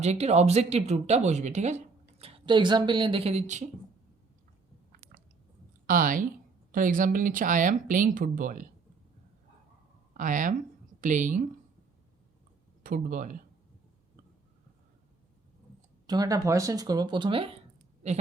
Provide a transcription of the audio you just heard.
সাবজেক্টের অবজেক্টিভ রূপটা বসবে, ঠিক আছে? তো এক্সাম্পল নিয়ে দেখে দিচ্ছি। ধরো এক্সাম্পল নিচ্ছি, I am playing football. I am playing football. যখন একটা ভয়েস চেঞ্জ করবো, প্রথমে।